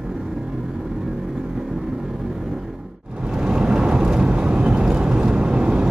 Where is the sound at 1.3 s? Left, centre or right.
Centre.